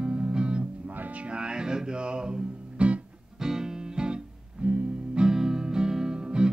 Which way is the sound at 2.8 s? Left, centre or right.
Right.